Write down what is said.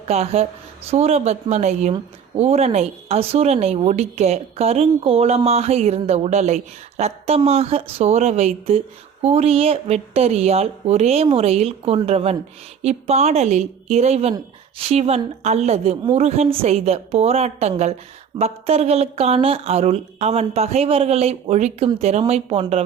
சூரபத்மனையும் ஊரனை அசுரனை ஒடிக்க கருங்கோலமாக இருந்த உடலை இரத்தமாக சோர வைத்து கூரிய வெட்டரியால் ஒரே முறையில் கொன்றவன். இப்பாடலில் இறைவன் சிவன் அல்லது முருகன் செய்த போராட்டங்கள், பக்தர்களுக்கான அருள், அவன் பகைவர்களை ஒழிக்கும் திறமை போன்றவை.